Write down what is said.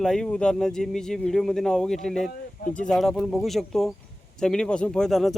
Live उदाहरणं जे मी जे व्हिडिओमध्ये नावं घेतलेली आहेत, यांची झाडं आपण बघू शकतो. जमिनीपासून फळधारणा.